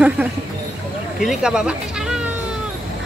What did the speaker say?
Hili ka baba.